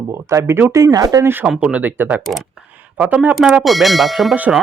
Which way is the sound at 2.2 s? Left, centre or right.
Centre.